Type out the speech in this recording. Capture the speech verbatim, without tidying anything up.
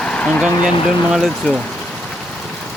Hanggang yan doon mga lods oh.